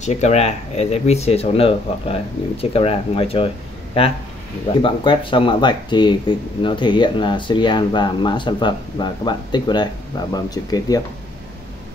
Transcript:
Chiếc camera EZVIZ C6N hoặc là những chiếc camera ngoài trời khác. Khi bạn quét xong mã vạch thì nó thể hiện là serial và mã sản phẩm, và các bạn tích vào đây và bấm chữ kế tiếp.